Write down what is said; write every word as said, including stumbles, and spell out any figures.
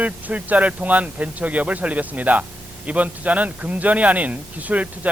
출자를 통한 벤처기업을 설립했습니다. 이번 투자는 금전이 아닌 기술 투자.